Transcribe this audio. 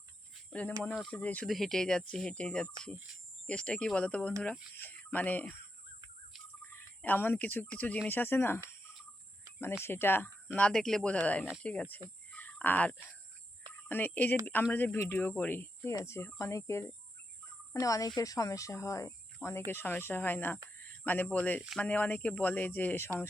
ওই জন্য মনে হচ্ছে যে শুধু হেঁটেই যাচ্ছি, হেঁটেই যাচ্ছি। কেসটা কি বলো তো বন্ধুরা, মানে এমন কিছু কিছু জিনিস আছে না, মানে সেটা না দেখলে বোঝা যায় না, ঠিক আছে। আর মানে এই যে আমরা যে ভিডিও করি, ঠিক আছে, অনেকের সমস্যা হয়, অনেকের সমস্যা হয় না, মানে বলে, মানে অনেকে বলে যে সংসার।